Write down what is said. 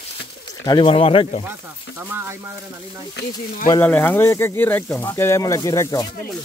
Cali, más recto. Pasa, está más, hay más adrenalina ahí. Pues el Alejandro dice que aquí recto. Que démosle aquí recto.